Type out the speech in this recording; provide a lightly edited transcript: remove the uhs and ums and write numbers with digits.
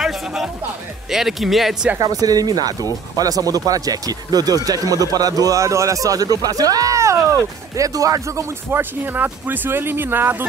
Eric Médici acaba sendo eliminado. Olha só, mandou para Jack. Meu Deus, Jack mandou para Eduardo. Olha só, jogou pra cima. Oh! Eduardo jogou muito forte em Renato, por isso eliminado.